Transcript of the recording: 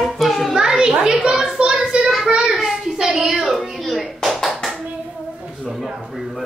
Mommy, your phone is in a purse. She said you. You do it. This is a milk for your.